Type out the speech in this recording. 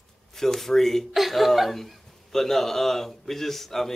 Feel free. But no, we just, I mean.